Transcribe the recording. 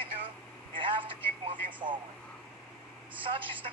You do, you have to keep moving forward. Such is the